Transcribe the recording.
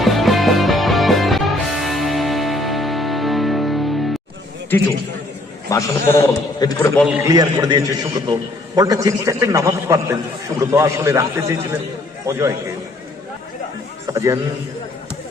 Tito বাসানো বল head করে বল clear করে দিয়েছে সুব্রত। বলটা চেষ্টাতে নামাতে পারতেন সুব্রত, আসলে রাখতে চেয়েছিলেন অজয়কে। সাজান।